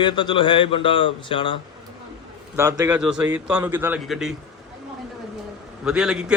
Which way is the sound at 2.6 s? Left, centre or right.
Centre.